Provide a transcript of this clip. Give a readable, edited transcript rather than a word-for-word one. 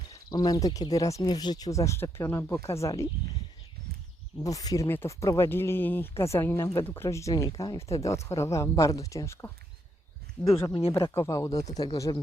Momenty, kiedy raz mnie w życiu zaszczepiono, bo kazali, bo w firmie to wprowadzili i kazali nam według rozdzielnika i wtedy odchorowałam bardzo ciężko. Dużo mi nie brakowało do tego, żebym